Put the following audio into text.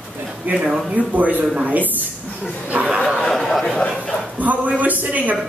You know, you boys are nice. Well, we were sitting.